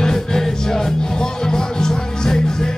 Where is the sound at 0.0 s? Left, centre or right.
Centre.